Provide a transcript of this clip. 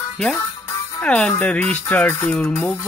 here and restart your mobile.